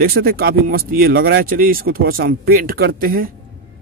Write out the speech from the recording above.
देख सकते हैं काफी मस्त ये लग रहा है। चलिए इसको थोड़ा सा हम पेंट करते हैं।